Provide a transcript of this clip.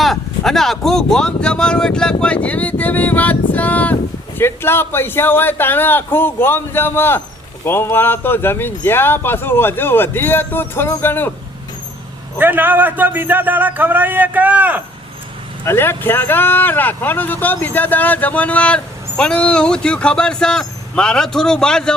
અને આખું ગોમ જમાડું એટલે કોઈ જેવી તેવી વાત છે? કેટલા પૈસા હોય તાણે આખું ગોમ જમ. ગોમ વાળા તો જમીન જ્યાં પાછું વધુ વધી હતું થોડું ઘણું. એ ના હોય તો બીજા દાડા ખવડાવીએ કે. અલ્યા ખેગા, રાખવાનું જ તો બીજા દાડા જમણવાર, પણ હું થયું ખબર છે? મારે થોડું બહાર.